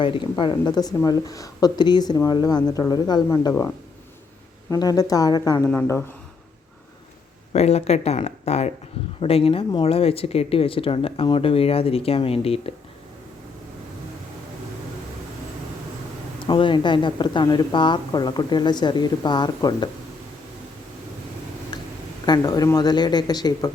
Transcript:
ആയിരിക്കും. പണ്ടത്തെ സിനിമകളിൽ ഒത്തിരി സിനിമകളിൽ വന്നിട്ടുള്ളൊരു കൽമണ്ഡപമാണ്. എന്നിട്ട് അതിന്റെ താഴെ കാണുന്നുണ്ടോ, വെള്ളക്കെട്ടാണ് താഴെ. അവിടെ ഇങ്ങനെ മുള വെച്ച് കെട്ടി വെച്ചിട്ടുണ്ട് അങ്ങോട്ട് വീഴാതിരിക്കാൻ വേണ്ടിയിട്ട്. അത് കഴിഞ്ഞിട്ട് അതിന്റെ അപ്പുറത്താണ് ഒരു പാർക്കുള്ള, കുട്ടികളുടെ ചെറിയൊരു പാർക്കുണ്ട്. കണ്ടോ, ഒരു മുതലയുടെയൊക്കെ ഷേപ്പൊക്കെ.